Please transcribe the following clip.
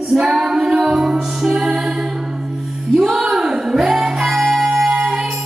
I'm an ocean, you're the rain.